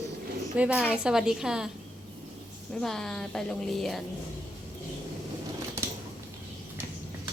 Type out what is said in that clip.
บ๊ายบาย สวัสดีค่ะ บ๊ายบาย ไปโรงเรียน